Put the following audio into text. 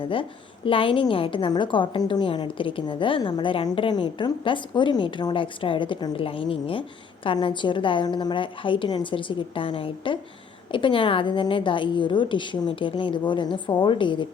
Lining ആയിട്ട് നമ്മൾ cotton തുണിയാണ് എടുത്തിരിക്കുന്നത്. നമ്മൾ 2.5 മീറ്ററും പ്ലസ് 1 മീറ്ററും കൂടെ എക്സ്ട്രാ എടുത്തിട്ടുണ്ട് ലൈനിങ്. കാരണം ചെറുതായതുകൊണ്ട് നമ്മുടെ ഹൈറ്റിനനുസരിച്ച് കിട്ടാനായിട്ട്. ഇപ്പം ഞാൻ ആദ്യം തന്നെ ഈ ഒരു ടിഷ്യൂ മെറ്റീരിയലിനെ ഇതുപോലെ ഒന്ന് ഫോൾഡ് ചെയ്തിട്ട്.